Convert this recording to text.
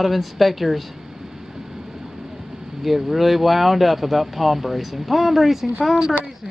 Of inspectors get really wound up about palm bracing. Palm bracing, palm bracing.